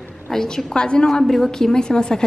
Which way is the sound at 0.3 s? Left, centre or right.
Centre.